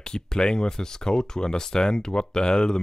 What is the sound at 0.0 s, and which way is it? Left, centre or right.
Speech, left.